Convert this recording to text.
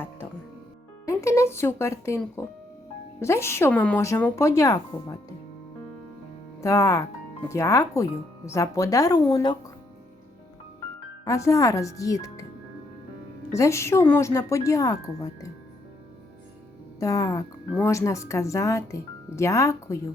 Гляньте на цю картинку. За що ми можемо подякувати? Так, дякую за подарунок. А зараз, дітки, за що можна подякувати? Так, можна сказати дякую.